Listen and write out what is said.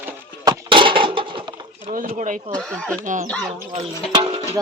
రోజులు కూడా అయిపోతుంది వాళ్ళు.